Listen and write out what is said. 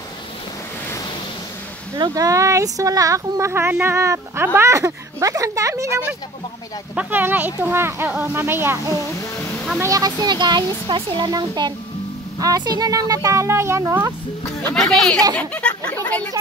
Hello guys, wala akong mahanap. Aba, ba't ang dami naman? Baka nga ito nga, oo, mamaya eh. Mamaya kasi nag-aayos pa sila ng tent. Ah, sino nang natalo? Yan oh. Ebidensya.